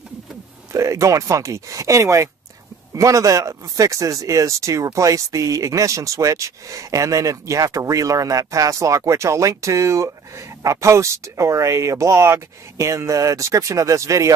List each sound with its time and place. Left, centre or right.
0.7 s speech: right